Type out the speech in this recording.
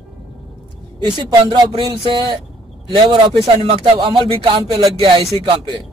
इसी 15 अप्रैल से labour officer यानी मकतब अमल भी काम पे लग गया है इसी काम पे।